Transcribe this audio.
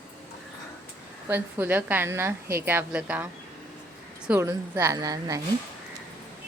पण फुलं काढणं हे काय आपलं काम सोडून जाणार नाही.